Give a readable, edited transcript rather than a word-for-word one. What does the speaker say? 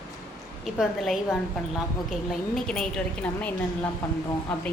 இப்போ வந்து live on பண்ணலாம், ஓகேங்களா? இன்றைக்கி நைட் வரைக்கும் நம்ம என்னென்னலாம் பண்ணுறோம்.